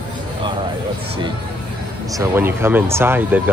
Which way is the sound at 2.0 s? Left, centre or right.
Centre.